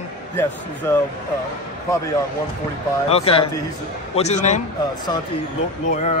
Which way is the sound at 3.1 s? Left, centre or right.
Centre.